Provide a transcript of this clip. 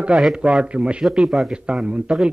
का हेडक्वार्टर मशरक़ी पाकिस्तान मुंतकिल।